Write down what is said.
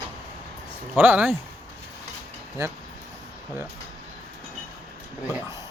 พอละนาย ยัก พอแล้ว